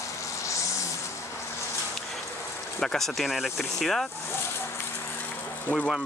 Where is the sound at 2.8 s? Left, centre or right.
Centre.